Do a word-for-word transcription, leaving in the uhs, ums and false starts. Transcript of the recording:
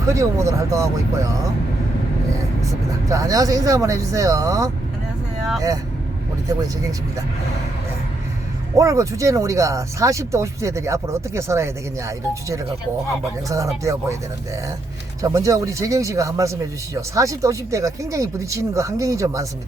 커리어우먼으로 활동하고 있고요. 예, 그렇습니다. 자, 안녕하세요. 인사 한번 해주세요. 안녕하세요. 예, 우리 대구의 재경씨입니다. 예. 오늘 그 주제는 우리가 사십 대, 오십 대들이 앞으로 어떻게 살아야 되겠냐 이런 주제를 갖고 한번 영상 하나 띄워봐야 되는데, 자, 먼저 우리 재경씨가 한 말씀 해주시죠. 사십 대, 오십 대가 굉장히 부딪히는 그 환경이 좀 많습니다.